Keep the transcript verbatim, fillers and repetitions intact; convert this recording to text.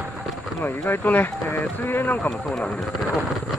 まあ、意外とね、えー、水泳なんかもそうなんですけど、